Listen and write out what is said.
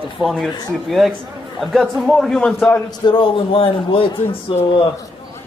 Of fun here at CPX. I've got some more human targets. They're all in line and waiting, so.